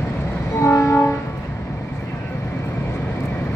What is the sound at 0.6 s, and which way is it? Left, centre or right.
Train, left.